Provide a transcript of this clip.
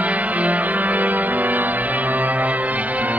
(no speech)